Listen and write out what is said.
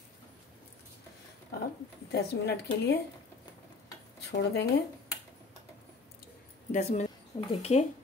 और 10 मिनट के लिए छोड़ देंगे। 10 मिनट देखिए।